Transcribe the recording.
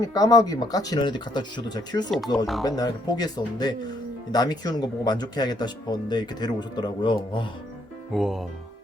까마귀 막 까치 이런 애들 갖다 주셔도 제가 키울 수가 없어가지고 맨날 포기했었는데 남이 키우는 거 보고 만족해야겠다 싶었는데 이렇게 데려오셨더라고요. 와. 우와.